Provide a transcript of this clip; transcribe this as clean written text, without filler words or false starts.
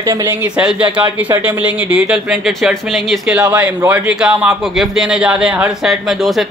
मिलेंगी, self Jaccard की शर्टें मिलेंगी, digital printed shirts मिलेंगी। इसके अलावा एम्ब्रॉयडरी का हम आपको गिफ्ट देने जा रहे हैं। हर सेट में 2 से